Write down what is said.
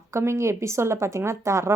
Upcoming எபிசோடில் பார்த்தீங்கன்னா தர.